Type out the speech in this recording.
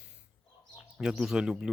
Я дуже люблю.